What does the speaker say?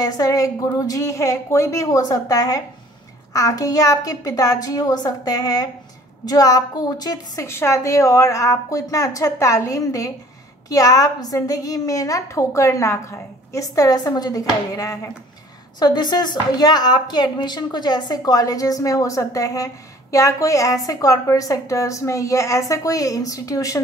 Professor है, गुरुजी है, कोई भी हो सकता है आके, या आपके पिताजी हो सकते हैं जो आपको उचित शिक्षा दे और आपको इतना अच्छा तालीम दे कि आप ज़िंदगी में ना ठोकर ना खाए। इस तरह से मुझे दिखाई दे रहा है। So this is, या आपकी एडमिशन कुछ ऐसे कॉलेजेस में हो सकते हैं या कोई ऐसे कॉर्पोरेट सेक्टर्स में या ऐसे कोई इंस्टीट्यूशन।